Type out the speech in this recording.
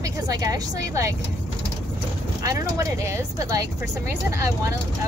Because like I actually like, I don't know what it is, but like for some reason I